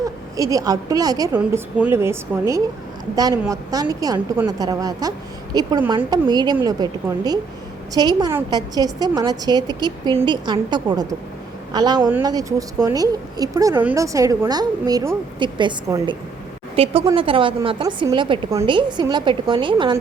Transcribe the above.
ఇది అట్టులాగే 2 స్పూన్లు వేసుకొని దాని మొత్తానికి అంటుకున్న తర్వాత ఇప్పుడు మంట మీడియంలో పెట్టుకోండి. చేయి మనం టచ్ చేస్తే మన చేతికి పిండి అంటకూడదు, అలా ఉన్నది చూసుకొని ఇప్పుడు రెండో సైడ్ కూడా మీరు తిప్పేసుకోండి. తిప్పుకున్న తర్వాత మాత్రం సిమ్లో పెట్టుకోండి. సిమ్లో పెట్టుకొని మనం